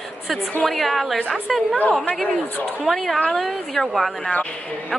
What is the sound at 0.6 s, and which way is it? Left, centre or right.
A woman's voice, centre.